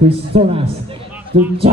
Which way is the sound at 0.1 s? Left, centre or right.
Centre.